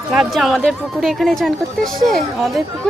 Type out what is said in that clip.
ভাবছি আমাদের পুকুরে এখানে চান করতে এসছে, আমাদের পুকুরে।